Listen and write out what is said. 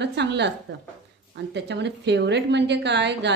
चांगलं असतं. आणि त्याच्यामध्ये फेवरेट म्हणजे काय?